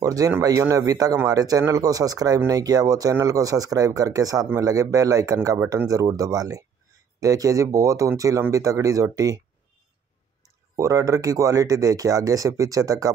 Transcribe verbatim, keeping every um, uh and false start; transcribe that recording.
और जिन भाइयों ने अभी तक हमारे चैनल को सब्सक्राइब नहीं किया वो चैनल को सब्सक्राइब करके साथ में लगे बेल आइकन का बटन ज़रूर दबा लें। देखिए जी, बहुत ऊंची लंबी तकड़ी झोटी और अडर की क्वालिटी देखिए, आगे से पीछे तक का।